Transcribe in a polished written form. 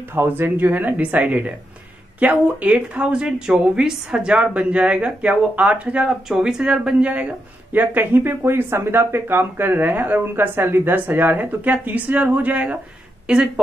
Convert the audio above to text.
8,000 जो है ना डिसाइडेड है। क्या वो 8,000 24,000 बन जाएगा? क्या वो 8,000 अब 24,000 बन जाएगा? या कहीं पे कोई संविदा पे काम कर रहे हैं, अगर उनका सैलरी 10,000 है तो क्या 30,000 हो जाएगा? Is it?